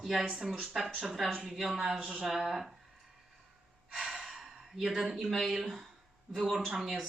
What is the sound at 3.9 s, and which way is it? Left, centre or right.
Breathing, centre.